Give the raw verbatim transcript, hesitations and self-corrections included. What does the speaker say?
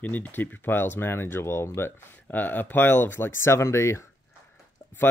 You need to keep your piles manageable, but uh, a pile of like seventy, five.